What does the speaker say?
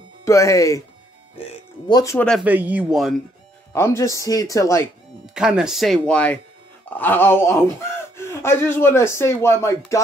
But hey, watch whatever you want. I'm just here to, like, kind of say why I just want to say why my